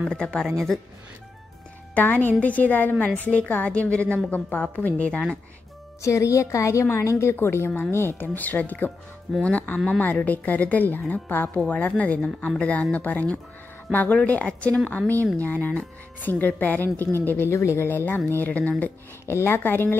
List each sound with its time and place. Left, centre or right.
0.0 s speech: centre
2.0 s speech: left
6.0 s a woman's voice: left
17.5 s speech: left
17.8 s speech: left
19.2 s speech: left